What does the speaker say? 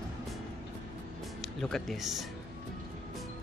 Look at this.